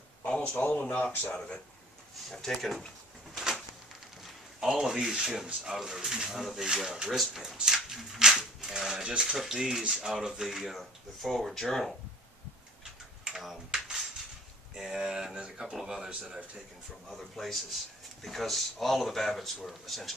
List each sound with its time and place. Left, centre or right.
0.5 s speech: left
2.3 s speech: centre
3.3 s a sound: centre
4.6 s speech: centre
9.4 s speech: centre
13.4 s typing: centre
14.7 s speech: centre
16.1 s speech: right
17.1 s speech: centre